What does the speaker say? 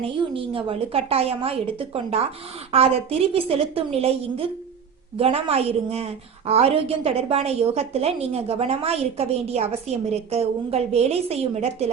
நீங்க வலுக்கட்டாயமா எடுத்துக்கொண்டா அதை திருப்பி செலுத்தும் நிலை இங்கு கனமாயிருங்க. ஆரோக்கியம் தொடர்பான யோகத்துல நீங்க கவனமா இருக்க வேண்டிய அவசியம் இருக்கு. உங்கள் வேலை செய்யும் இடத்துல.